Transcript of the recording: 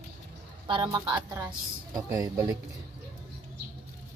Para makaatras. Okay, balik.